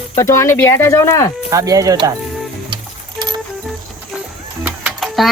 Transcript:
તો આને બેઠા જાવ ને. હા, બે જો તાર.